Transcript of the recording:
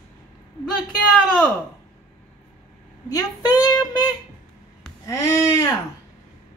Look at her. You feel me? Damn.